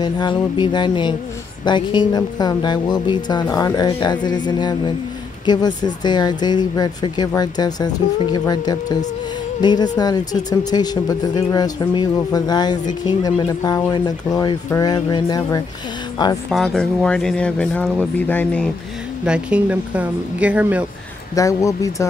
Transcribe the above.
Hallowed be thy name. Thy kingdom come, thy will be done on earth as it is in heaven. Give us this day our daily bread. Forgive our debts as we forgive our debtors. Lead us not into temptation, but deliver us from evil. For thy is the kingdom and the power and the glory forever and ever. Our Father who art in heaven, hallowed be thy name. Thy kingdom come. Get her milk. Thy will be done.